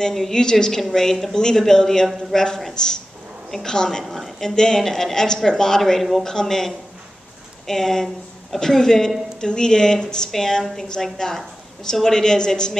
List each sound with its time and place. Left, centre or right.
0.1 s speech: centre
3.4 s a woman's voice: centre
3.7 s speech: centre
4.1 s speech: centre
4.5 s speech: centre